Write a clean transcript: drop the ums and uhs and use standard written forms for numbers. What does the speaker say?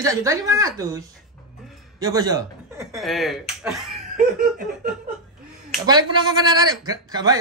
1.500.000. Ya, Bos, ya. Eh. Balik pulang kan arek gak bayar.